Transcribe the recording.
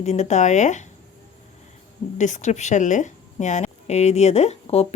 ഇതിന്റെ താഴെ ഡിസ്ക്രിപ്ഷനിൽ ഞാൻ എഴുതിയത് കോപ്പി.